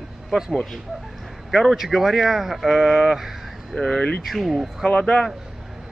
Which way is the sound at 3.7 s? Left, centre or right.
Centre.